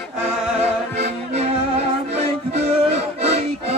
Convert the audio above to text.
A minha mente delicada.